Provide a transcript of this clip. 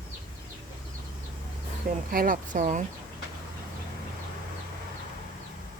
เริ่มขายรอบสอง